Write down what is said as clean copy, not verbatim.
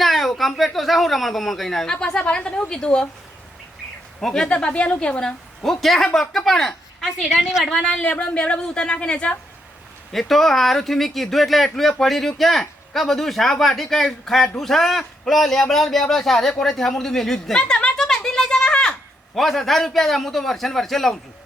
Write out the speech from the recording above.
આવ્યો કમ્પ્લીટ તો છે. હું રમણ ભમણ કહીને આવ્યો. આ પાછા ભાડા તમે શું કીધું હો? હું લતા ભાભી આલું કે મને? હું કે હે બક પણ. આ શેડાની વાઢવાના ને લેબડો ને બેબડો બધું ઉતાર નાખે ને ચા. એ તો હારું થયું મેં કીધું એટલે એટલું એ પડી રહ્યું કે બધું શાક વાટી કઈ ખાધું છે. પેલા લેબડા ને બેબડા સારે કોરેથી હમુરદું મેલ્યું જ નહીં. પણ તમારે તો બંધી લઈ જવા હા. 5000 રૂપિયા હું તો વર્ષે ને વર્ષે લઉં છું.